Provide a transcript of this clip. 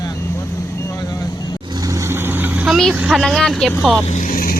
เขามีพนักงานเก็บขอบ